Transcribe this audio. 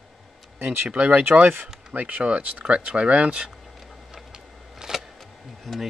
Into your Blu-ray drive, make sure it's the correct way round. You then need